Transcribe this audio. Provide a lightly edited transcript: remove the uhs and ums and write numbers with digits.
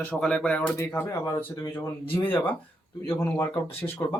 সকালে একবার 11টার দিকে খাবে, আবার হচ্ছে তুমি যখন জিমে যাবা, তুমি যখন ওয়ার্কআউটটা শেষ করবা।